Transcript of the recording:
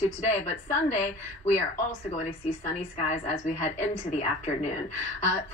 Today, but Sunday we are also going to see sunny skies as we head into the afternoon.